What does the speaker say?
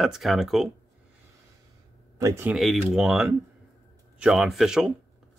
That's kind of cool. 1981, John Fishel.